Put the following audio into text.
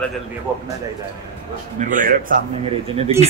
जल्दी है, वो अपना जाए जा रहे हैं। मेरे को लग रहा है सामने अंग्रेजी ने दिख।